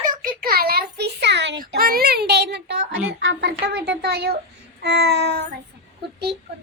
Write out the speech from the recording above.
ഇതൊക്കെ colour fish ആണ്. ഒന്നുണ്ടായിരുന്നു കേട്ടോ, അത് അപ്പുറത്തെ വീട്ടത്തെ ഒരു കുട്ടി.